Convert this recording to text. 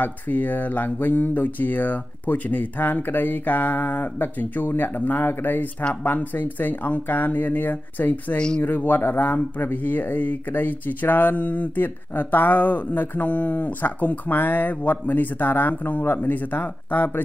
កទ្វារឡើងវិញ ដូចជាភោជនីយដ្ឋានក្តី ការដឹកជញ្ជូនអ្នកដំណើរក្តី ស្ថាប័នផ្សេងផ្សេង អង្គការនានាផ្សេងផ្សេង ឬវត្តអារាមព្រះវិហារអីក្តីជាច្រើនទៀត។ តើនៅក្នុងសហគមន៍ខ្មែរវត្តមនីសតារាមក្នុងរដ្ឋមីនីសូតា តើព្រះ